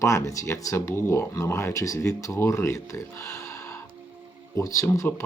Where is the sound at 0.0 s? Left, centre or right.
Left.